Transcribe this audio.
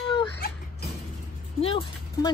No, come on.